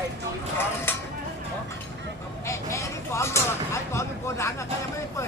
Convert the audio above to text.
ไอ้ที่กองอยู่ไอ้กองอยู่โกดังอะก็ยังไม่ได้เปิด